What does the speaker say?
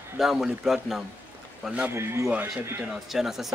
Diamond Platnumz kwa ninavyomjua ashapita na wasichana sasa.